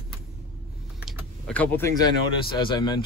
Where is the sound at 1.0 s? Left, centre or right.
Centre.